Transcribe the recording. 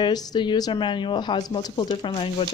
The user manual has multiple different languages.